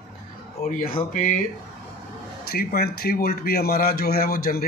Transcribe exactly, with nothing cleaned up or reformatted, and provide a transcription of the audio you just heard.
और यहाँ पे three point three volt भी हमारा जो है वो जनरेट।